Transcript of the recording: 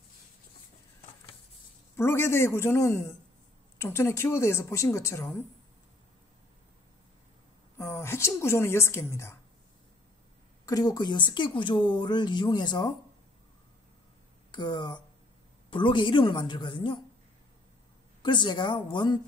블록 header의 구조는 좀 전에 키워드에서 보신 것처럼 핵심 구조는 6개입니다. 그리고 그 6개 구조를 이용해서 그 블록의 이름을 만들거든요. 그래서 제가 1,